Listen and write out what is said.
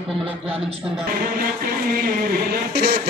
ధ్యానించుకుందాం.